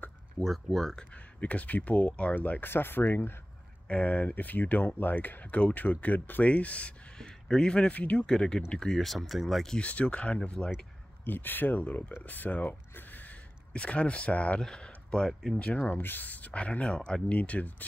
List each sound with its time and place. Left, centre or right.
0.4 s speech: centre
1.1 s speech: left
3.8 s speech: left
7.2 s speech: centre
9.8 s speech: left
11.2 s speech: left
14.6 s speech: centre
15.6 s speech: left